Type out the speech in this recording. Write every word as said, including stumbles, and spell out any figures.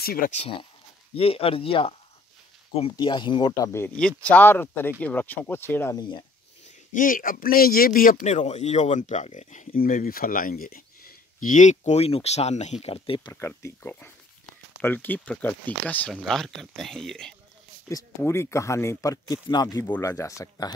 वृक्ष हैं ये अर्जिया, कुमटिया, हिंगोटा बेर, ये चार तरह के वृक्षों को छेड़ा नहीं है। ये अपने ये भी अपने यौवन पे आ गए, इनमें भी फल आएंगे। ये कोई नुकसान नहीं करते प्रकृति को, बल्कि प्रकृति का श्रृंगार करते हैं। ये इस पूरी कहानी पर कितना भी बोला जा सकता है।